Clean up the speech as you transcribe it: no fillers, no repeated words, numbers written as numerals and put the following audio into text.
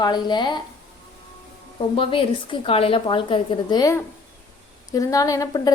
காலையில் ரொம்பவே ரிஸ்க்கு காலையில் பால் கறக்கிறது. இருந்தாலும் என்ன பண்ணுறது?